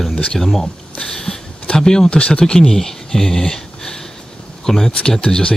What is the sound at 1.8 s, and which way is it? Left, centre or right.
Speech, centre.